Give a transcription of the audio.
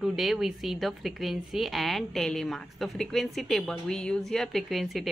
Today we see the frequency and tally marks. The frequency table, we use here frequency.